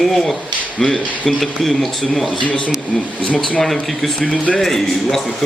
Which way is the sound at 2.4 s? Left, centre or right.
Left.